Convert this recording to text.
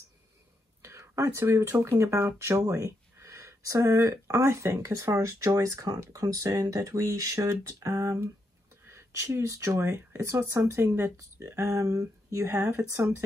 Right, so we were talking about joy. So I think, as far as joy is concerned, that we should choose joy. It's not something that you have. It's something.